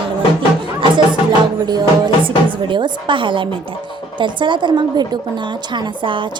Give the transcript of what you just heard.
चॅनलवरती असेच vlog video, recipes videos पाहायला मिळतात. तर चला तर मग भेटू पुन्हा छान असा.